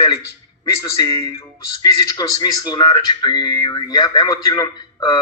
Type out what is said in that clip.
Veliki. Mi smo se i u fizičkom smislu, naročito i emotivnom,